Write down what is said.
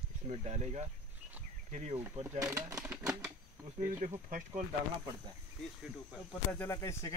इसमें डालेगा, फिर ये ऊपर जाएगा। उसमें भी देखो फर्स्ट कॉल डालना पड़ता है, 30 फीट ऊपर। तो पता चला कहीं सेकंड।